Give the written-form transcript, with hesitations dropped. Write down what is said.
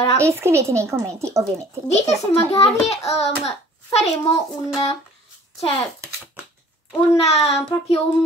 E scrivete nei commenti, ovviamente. Dite se magari faremo proprio un